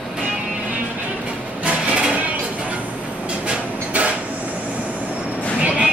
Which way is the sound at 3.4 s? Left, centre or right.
Right.